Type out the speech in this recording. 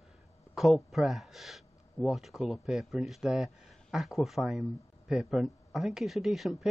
Cold press watercolour paper, and it's their Aquafine paper, and I think it's a decent paper.